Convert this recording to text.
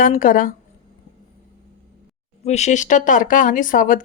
करा. विशिष्ट तारखा आणि सावध.